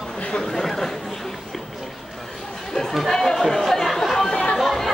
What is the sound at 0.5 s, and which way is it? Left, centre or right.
Chatter, centre.